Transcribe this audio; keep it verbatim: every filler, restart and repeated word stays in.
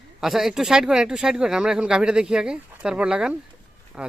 আচ্ছা, একটু সাইড করেন, একটু সাইড করেন, আমরা এখন গাভীটা দেখি আগে, তারপর লাগান।